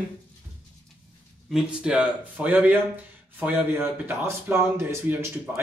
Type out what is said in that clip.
Mit der Feuerwehr, Feuerwehrbedarfsplan, der ist wieder ein Stück weit.